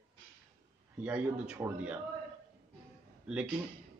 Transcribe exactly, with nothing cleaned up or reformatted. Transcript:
या युद्ध छोड़ दिया। लेकिन।